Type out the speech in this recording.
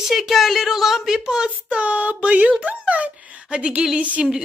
Şekerler olan bir pasta. Bayıldım ben. Hadi gelin şimdi.